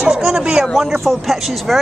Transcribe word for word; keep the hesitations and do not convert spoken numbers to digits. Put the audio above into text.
She's going to be a wonderful pet. She's very